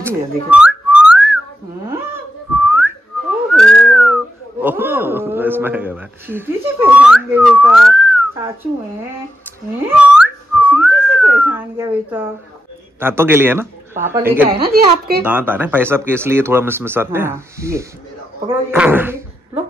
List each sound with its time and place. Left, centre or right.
0.0 s whistling: centre
1.9 s a sound: centre
3.5 s whistling: centre
9.8 s whistling: centre
13.0 s speech: centre
14.7 s speech: right
15.2 s speech: centre